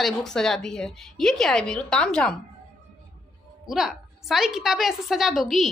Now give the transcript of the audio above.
Book सजा दी है। ये क्या है वीरू? ताम झाम पूरा सारी किताबें ऐसे सजा दोगी?